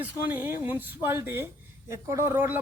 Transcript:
తీసుకొని మున్సిపాలిటీ ఎక్కడో రోడ్ల.